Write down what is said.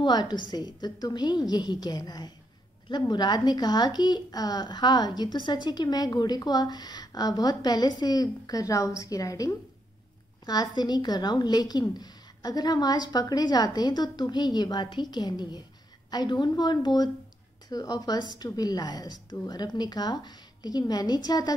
Are to say, तो तुम्हें यही कहना है। मतलब मुराद ने कहा कि हाँ, ये तो सच है कि मैं घोड़े को बहुत पहले से कर रहा हूँ, उसकी राइडिंग आज से नहीं कर रहा हूँ, लेकिन अगर हम आज पकड़े जाते हैं तो तुम्हें ये बात ही कहनी है। I don't want both of us to be liars. तो अरब ने कहा, लेकिन मैं नहीं चाहता।